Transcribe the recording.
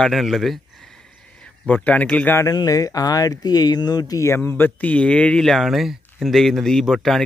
Garden ഉള്ളത്. Botanical ഗാർഡനിൽ 1787 എന്ത് ചെയ്യുന്നത്, ഈ ബൊട്ടാണിക്കൽ.